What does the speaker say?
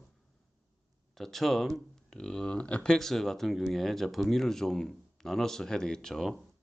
자, 처음 fx 같은 경우에 자, 범위를 좀 나눠서 해야 되겠죠.